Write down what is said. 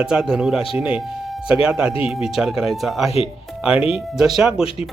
याचा धनुराशीने सगळ्यात आधी विचार करायचा आहे. आणि जशा गोष्टी